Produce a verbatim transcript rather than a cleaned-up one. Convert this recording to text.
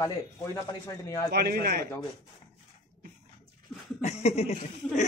वाले कोई ना पनिशमेंट नहीं आज, पानी भी ना है। जाओगे।